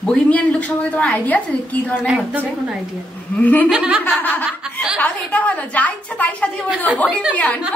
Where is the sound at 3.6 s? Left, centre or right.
Centre.